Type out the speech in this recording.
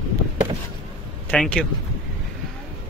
Thank you.